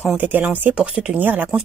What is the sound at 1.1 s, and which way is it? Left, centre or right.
Speech, right.